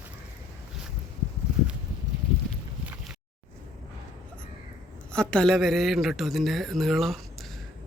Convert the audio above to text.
ആ തല വരെ ഉണ്ട് കേട്ടോ അതിന്റെ നീളം.